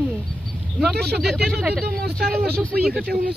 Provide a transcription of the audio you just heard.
Вам Ну то, що дитину почекайте, додому оставила, одну щоб поїхати секундочку. голосувати.